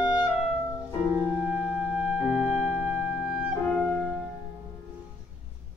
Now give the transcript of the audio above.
(no speech)